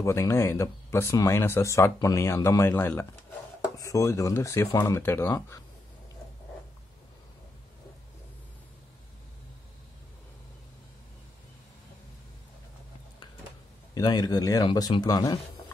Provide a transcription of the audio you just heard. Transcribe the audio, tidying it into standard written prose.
பார்த்தீங்கன்னா இந்த ப்ளஸ் மைனஸை ஷார்ட் பண்ணி அந்த மாதிரிலாம் இல்லை. ஸோ இது வந்து சேஃபான மெத்தேடு தான். இதான் இருக்கிறதுலையே ரொம்ப சிம்பிளான.